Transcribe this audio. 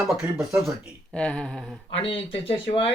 बकरी बसत होती. हा, हा, हा, हा. आणि त्याच्याशिवाय.